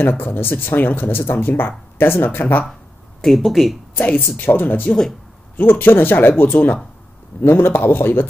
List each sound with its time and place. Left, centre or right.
0.2 s speech: left
3.3 s speech: centre
3.9 s speech: left
7.4 s speech: left